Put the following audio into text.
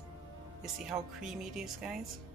You see how creamy it is, guys?